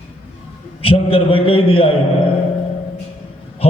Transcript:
શંકરભાઈ કહી દે આવીને.